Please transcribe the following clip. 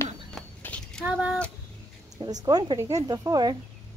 How about? It was going pretty good before.